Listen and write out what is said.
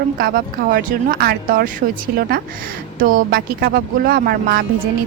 কাবাব খাওয়ার জন্য আর তর সইছিল না। তো বাকি কাবাবগুলো আমার মা ভেজে।